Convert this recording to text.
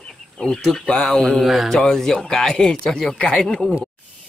Ông tức quá, ông cho rượu cái nó uống.